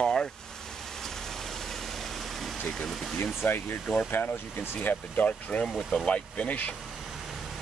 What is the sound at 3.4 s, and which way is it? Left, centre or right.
Speech, left.